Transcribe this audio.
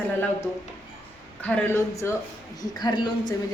लावतो. खारं लोणचं, ही खारं लोणचं म्हणजे.